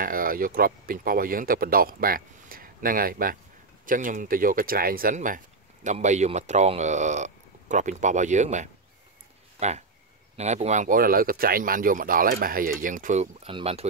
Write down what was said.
យកគ្រាប់ប៉េងប៉ោះរបស់យើងទៅបណ្ដុះបាទហ្នឹងហើយបាទអញ្ចឹងខ្ញុំទៅយកកញ្ច្រែងសិនបាទដើម្បីយកមកត្រងគ្រាប់ប៉េងប៉ោះរបស់យើងបាទបាទហ្នឹងហើយពុកម៉ែបងប្អូនឥឡូវកញ្ច្រែងបានយកមកដល់ហើយបាទហើយយើងធ្វើបានធ្វើ។